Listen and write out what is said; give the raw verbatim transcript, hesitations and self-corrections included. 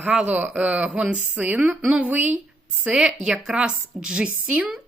Гало Гонсин новий, це якраз Джисін.